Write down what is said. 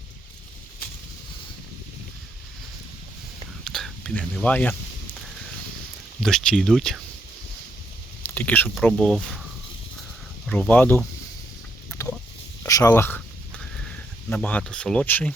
Підгниває, дощі йдуть. Тільки що пробував роваду, то шалах набагато солодший.